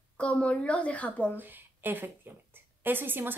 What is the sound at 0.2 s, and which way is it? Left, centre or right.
A woman's voice, centre.